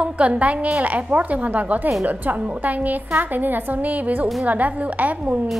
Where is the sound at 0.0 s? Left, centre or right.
Right.